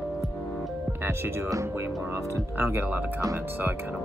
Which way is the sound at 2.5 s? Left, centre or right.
Right.